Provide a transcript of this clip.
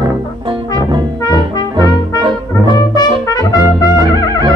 (no speech)